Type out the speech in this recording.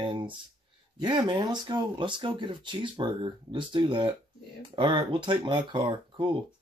yeah, man, let's go get a cheeseburger. Let's do that. Yeah. All right, we'll take my car. Cool.